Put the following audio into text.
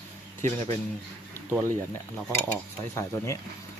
ที่มันจะเป็นตัวเหรียญเนี่ยเราก็ออกใช้สายตัวนี้